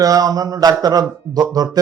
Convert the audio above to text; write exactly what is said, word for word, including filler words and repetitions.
অন্যান্য ডাক্তাররা ধ- ধরতে।